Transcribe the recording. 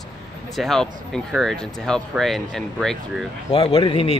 to help encourage and to help pray and break through. What did he need?